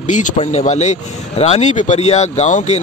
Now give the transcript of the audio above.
बीच पड़ने वाले रानी पिपरिया गांव के।